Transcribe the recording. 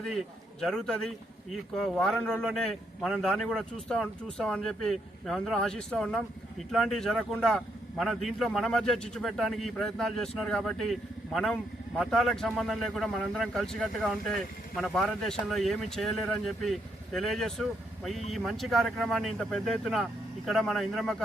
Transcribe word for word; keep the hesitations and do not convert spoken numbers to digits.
జరుగుతుంది. ఈ కొ- వారం రోజుల్లోనే మనం దాన్ని కూడా చూస్తా చూస్తామని చెప్పి మేమందరం ఆశిస్తూ ఉన్నాం. ఇట్లాంటివి జరగకుండా మన దీంట్లో మన మధ్య చిచ్చు పెట్టడానికి ఈ ప్రయత్నాలు చేస్తున్నారు కాబట్టి మనం మతాలకు సంబంధం లేకుండా మనందరం కలిసికట్టుగా ఉంటే మన భారతదేశంలో ఏమి చేయలేరని చెప్పి తెలియజేస్తూ, ఈ మంచి కార్యక్రమాన్ని ఇంత పెద్ద ఎత్తున ఇక్కడ మన ఇందిరమ్మ.